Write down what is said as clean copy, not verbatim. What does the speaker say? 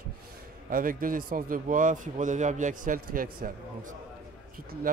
Avec deux essences de bois, fibre de verre biaxiale, triaxiale. Donc, toute la